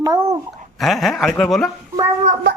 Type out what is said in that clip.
হ্যাঁ হ্যাঁ, আরেকবার বলো।